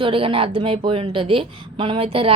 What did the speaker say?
చూడగానే అర్థమైపోయి ఉంటుంది. మనమైతే.